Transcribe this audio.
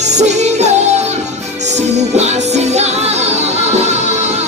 Sino? Sino ba sila?